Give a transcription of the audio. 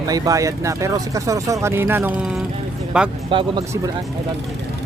May bayad na. Pero si Kasorsor kanina nung bago magsimula, ay, bago.